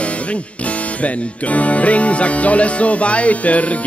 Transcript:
Göring. Wenn Göring sagt, soll es so weitergehen.